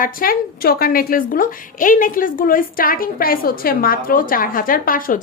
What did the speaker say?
পাচ্ছেন চোকার নেকলেসগুলো। এই নেকলেসগুলো starting price হচ্ছে মাত্র 4500।